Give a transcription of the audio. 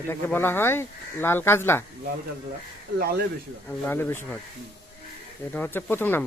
এটাকে বলা হয় লাল কাজলা। লাল কাজলা, লালে বেশিরভাগ। লালে বেশিরভাগ। এটা হচ্ছে প্রথম নাম্বার।